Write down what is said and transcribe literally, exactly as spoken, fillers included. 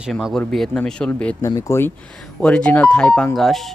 মাগুর, ভিয়েতনামি শোল, ভিয়েতনামি কই, অরিজিনাল থাই পাঙ্গাস।